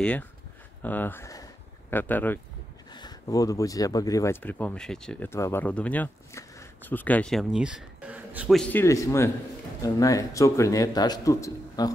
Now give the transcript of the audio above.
Который воду будете обогревать при помощи этого оборудования. Спускаюсь я вниз. Спустились мы на цокольный этаж. Тут